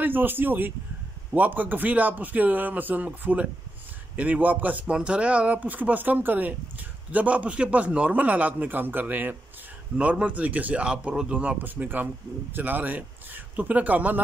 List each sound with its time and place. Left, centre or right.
0.0 s a man's voice: right